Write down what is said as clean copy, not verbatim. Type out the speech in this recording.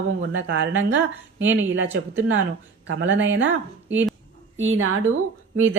ఉన్న కారణంగా నేను ఇలా చెబుతున్నాను. కమలనయన, ఈనాడు మీ